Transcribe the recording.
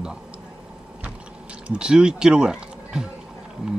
だ。11キロぐらい。